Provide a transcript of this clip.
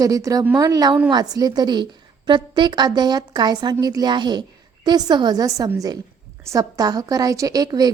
चरित्र मन लावून वाचले तरी प्रत्येक अध्यायात काय सांगितले आहे ते सहजच समजेल. सप्ताह करायचे एक.